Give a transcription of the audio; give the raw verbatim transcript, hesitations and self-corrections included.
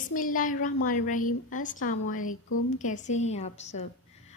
बिस्मिल्लाहिर्रहमानिर्रहीम। अस्सलाम वालेकुम। कैसे हैं आप सब?